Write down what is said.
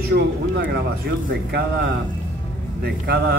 Hecho una grabación de cada.